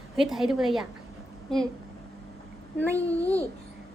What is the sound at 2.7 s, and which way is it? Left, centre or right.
Speech, centre.